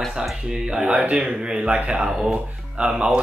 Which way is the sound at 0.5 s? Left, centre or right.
Centre.